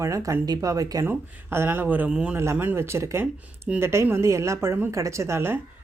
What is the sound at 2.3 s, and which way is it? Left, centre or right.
A woman's voice, right.